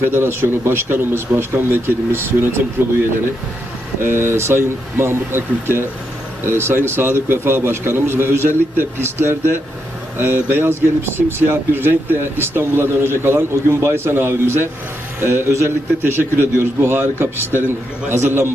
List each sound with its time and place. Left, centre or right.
0.0 s speech: right
4.0 s speech: right